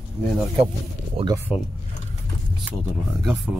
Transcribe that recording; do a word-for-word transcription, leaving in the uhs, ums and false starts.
لين اركب واقفل الصوت، اقفل.